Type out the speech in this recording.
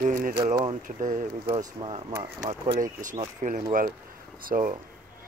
Doing it alone today because my colleague is not feeling well. So.